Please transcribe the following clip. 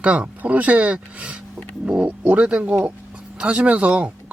그러니까 포르쉐 뭐 오래된 거 타시면서.